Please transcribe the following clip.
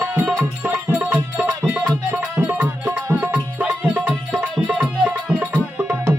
ஐயம் தெரிந்தவரே அம்பேத்கர் பாரடா. ஐயம் தெரிந்தவரே அம்பேத்கர் பாரடா.